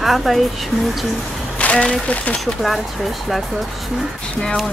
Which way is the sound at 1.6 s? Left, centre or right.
Left.